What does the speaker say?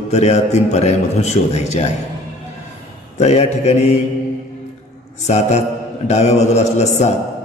उत्तर या तीन पर्यायामधून शोधायचे आहे. तर या ठिकाणी 7 डाव्या बाजूला असलेला 7.